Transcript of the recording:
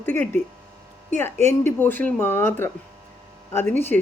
കെട്ടി, ഈ എൻഡ് പോർഷനിൽ മാത്രം. അതിനുശേഷം.